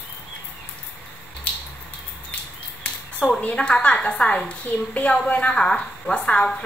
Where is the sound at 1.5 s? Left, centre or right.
Left.